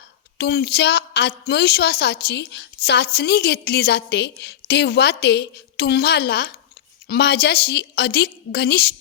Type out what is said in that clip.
तुमच्या आत्मविश्वासाची चाचणी घेतली जाते, तेव्हा ते तुम्हाला माझ्याशी अधिक घनिष्ठ.